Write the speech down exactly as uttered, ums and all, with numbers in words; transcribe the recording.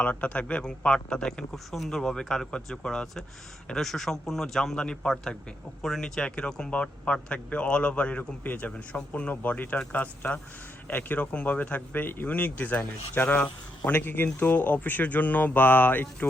কালারটা থাকবে এবং পাড়টা দেখেন খুব সুন্দরভাবে কারুকার্য করা আছে। এটা হচ্ছে সম্পূর্ণ জামদানি পাড় থাকবে, উপরে নিচে একই রকম পাড় থাকবে, অল ওভার এরকম পেয়ে যাবেন। সম্পূর্ণ বডিটার কাজটা একই রকমভাবে থাকবে, ইউনিক ডিজাইনের। যারা অনেকে কিন্তু অফিসের জন্য বা একটু।